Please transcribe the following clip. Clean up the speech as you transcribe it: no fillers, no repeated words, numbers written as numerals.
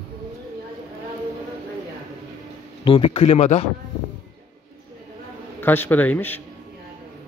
Nubik klimada kaç paraymış?